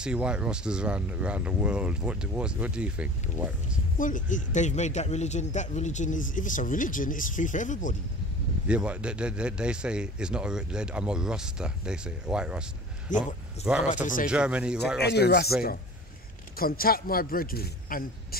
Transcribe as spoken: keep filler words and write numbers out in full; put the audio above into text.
See white Rastas around around the world. What do, what, what do you think of white Rasta? Well, it, they've made that religion. That religion is, if it's a religion, it's free for everybody. Yeah, but they, they, they say it's not a. They, I'm a Rasta. They say white Rasta. I'm Yeah, but white Rasta from Germany, white Rasta in Rasta, Spain. Contact my brethren and.